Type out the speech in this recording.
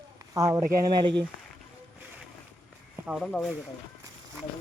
ആ അവിടേക്ക് അതിന് മേലേക്ക് അവിടെ ഉണ്ടാവും. ആയിക്കോട്ടെ.